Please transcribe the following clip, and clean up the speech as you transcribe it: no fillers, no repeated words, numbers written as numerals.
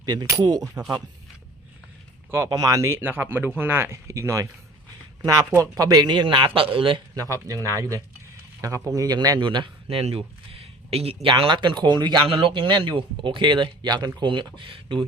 เปลี่ยนเป็นคู่นะครับ ก็ประมาณนี้นะครับ มาดูข้างหน้าอีกหน่อย หน้าพวกผ้าเบรกนี้ยังหนาเตอะอยู่เลยนะครับ ยังหนาอยู่เลย นะครับ พวกนี้ยังแน่นอยู่นะแน่นอยู่ ไอ้ยางรัดกันโคลงหรือยางนรกยังแน่นอยู่โอเคเลยยางกันโคลงเนี่ยดู